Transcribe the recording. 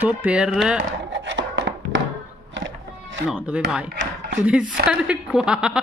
Per... No, dove vai? Tu devi stare qua.